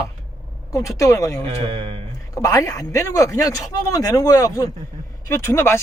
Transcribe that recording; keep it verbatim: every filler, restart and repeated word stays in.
그럼 좆돼버리는 거 아니에요, 그렇죠? 예. 그러니까 말이 안 되는 거야. 그냥 처먹으면 되는 거야. 무슨 씨발 존나 맛있.